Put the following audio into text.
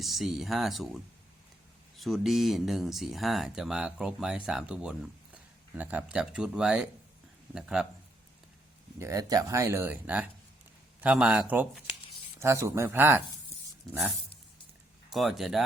450 สูตร D 145 จะมาครบไหม3ตัวบน นะครับ จับชุดไว้ นะครับ เดี๋ยวแอดจับให้เลยนะ ถ้ามาครบ ถ้าสูตรไม่พลาด นะ ก็จะได้